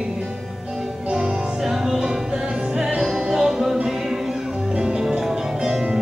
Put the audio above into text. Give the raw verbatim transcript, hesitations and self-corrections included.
Samo da se dogodi.